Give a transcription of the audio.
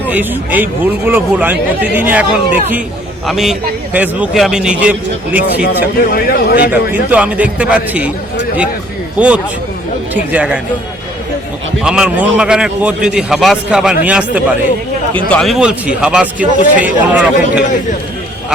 এই ভুলগুলো ভুল আমি প্রতিদিনই এখন দেখি, আমি ফেসবুকে আমি নিজে লিখছি ইচ্ছা করে এইবার, কিন্তু আমি দেখতে পাচ্ছি যে কোচ ঠিক জায়গায় নেই। আমার মোহনবাগানের কোচ যদি হাবাসকে আবার নিয়ে আসতে পারে, কিন্তু আমি বলছি হাবাস কিন্তু সেই অন্যরকম খেলবে।